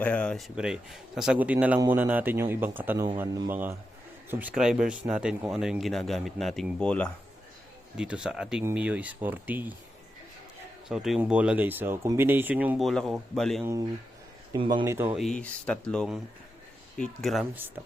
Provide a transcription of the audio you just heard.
Kaya siyempre, sasagutin na lang muna natin yung ibang katanungan ng mga subscribers natin kung ano yung ginagamit nating bola dito sa ating Mio Sporty. So ito yung bola, guys. So combination yung bola ko. Bali ang timbang nito is tatlong 8 grams.